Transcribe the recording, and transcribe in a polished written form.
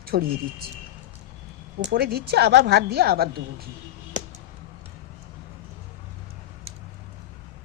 ছড়িয়ে দিচ্ছি, উপরে দিচ্ছি, আবার ভাত দিয়ে আবার দেবো ঘি।